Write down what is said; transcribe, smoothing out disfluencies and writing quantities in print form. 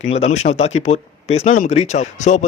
ஓகேங்களா? தனுஷ் தாக்கி பேசினா நமக்கு ரீச் ஆகும். ஸோ அப்போ